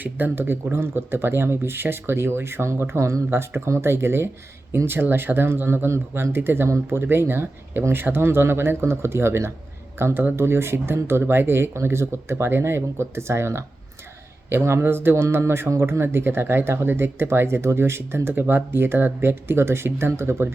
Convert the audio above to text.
সিদ্ধান্তকে গ্রহণ করতে পারে, আমি বিশ্বাস করি ওই সংগঠন রাষ্ট্র ক্ষমতায় গেলে ইনশাল্লাহ সাধারণ জনগণ ভোগান্তিতে যেমন পড়বেই না এবং সাধারণ জনগণের কোনো ক্ষতি হবে না, কারণ তারা দলীয় সিদ্ধান্তর বাইরে কোনো কিছু করতে পারে না এবং করতে চায়ও না। এবং আমরা যদি অন্যান্য সংগঠনের দিকে তাকাই, তাহলে দেখতে পাই যে দলীয় সিদ্ধান্তকে বাদ দিয়ে তারা ব্যক্তিগত সিদ্ধান্তের উপর।